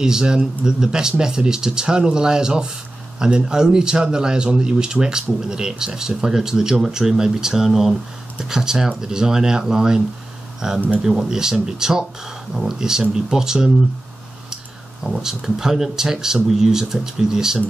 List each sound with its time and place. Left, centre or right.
0.0 s speech: centre
15.0 s speech: centre